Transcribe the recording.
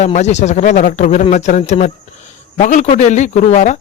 ಮಾಜಿ ಶಾಸಕರಾದ ಡಾಕ್ಟರ್ ವೀರಣ್ಣ ಚರಂತಿಮಠ್. ಬಾಗಲಕೋಟೆಯಲ್ಲಿ ಗುರುವಾರ.